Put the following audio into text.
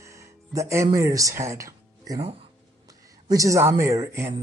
The emir's head, you know, which is Amir in